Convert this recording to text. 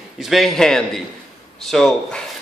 It's very handy. So.